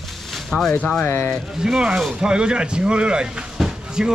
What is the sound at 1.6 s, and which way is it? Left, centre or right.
Speech, centre.